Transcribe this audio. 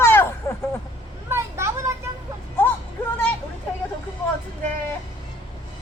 엄마, 나보다 작은 거. 어, 그러네. 우리 태희가 더 큰 거 같은데.